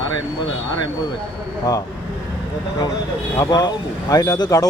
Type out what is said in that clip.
6.80 6.80 വെച്ച്. അപ്പോൾ അതിനകത്ത് കട.